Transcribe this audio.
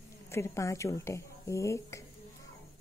फिर 5 उल्टे, 1।